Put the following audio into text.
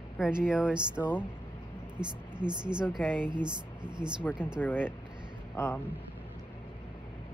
Reggio is still, he's okay. He's working through it.